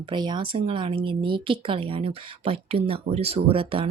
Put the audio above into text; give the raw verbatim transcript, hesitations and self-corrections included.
പ്രയാസങ്ങളാണെങ്കിൽ നീക്കിക്കളയാനും പറ്റുന്ന ഒരു സൂറത്താണ്.